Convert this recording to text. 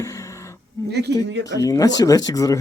Який, ну, яка Такі, наче Левчик з.